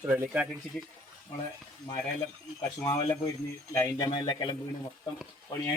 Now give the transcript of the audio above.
ചുഴലിക്കാറ്റടിച്ചിട്ട് നമ്മളെ മരമെല്ലാം കശുമാവെല്ലാം പോയിരുന്ന് ലൈനിന്റെ മേലൊക്കെ വീണ് മൊത്തം പണിയായി.